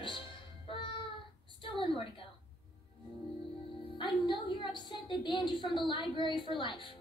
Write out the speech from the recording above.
Still one more to go. I know you're upset they banned you from the library for life.